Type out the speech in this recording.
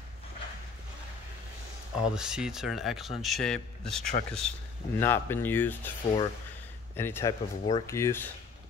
All the seats are in excellent shape. This truck has not been used for any type of work use.